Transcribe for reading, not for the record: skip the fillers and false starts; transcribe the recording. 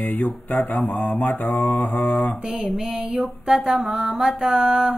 युक्ततमा मताः। ते मे युक्ततमा मताः।